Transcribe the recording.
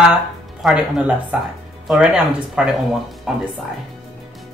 Part it on the left side. For right now, I'm just part it on this side.